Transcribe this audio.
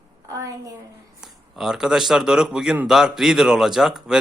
Oynuyoruz. Arkadaşlar, Doruk bugün Dark Reader olacak ve